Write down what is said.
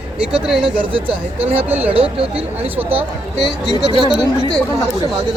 एकत्र येणं गरजेचं आहे, कारण हे आपल्याला लढवत ठेवतील आणि स्वतः ते जिंकत राहतात आणि तिथे महाराष्ट्र मागे.